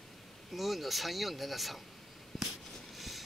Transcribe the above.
ムーの3473。